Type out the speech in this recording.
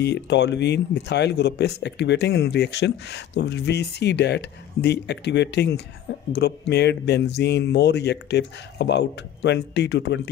Toluene methyl group is activating in reaction. So we see that the activating group made benzene more reactive about 20 to